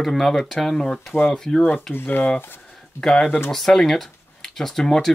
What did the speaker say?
Another 10 or 12 euro to the guy that was selling it, just to motivate.